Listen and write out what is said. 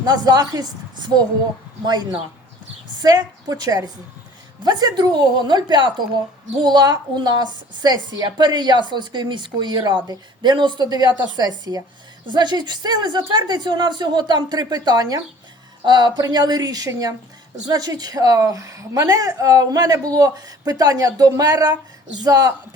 На захист свого майна. Все по черзі. 22.05 була у нас сесія Переяславської міської ради, 99-та сесія. Значить, встигли затвердити всього-навсього там три питання, прийняли рішення. Значить, у мене було питання до мера за.